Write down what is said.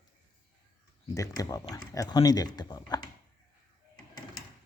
দেখতে পাবা, এখনই দেখতে পাবা।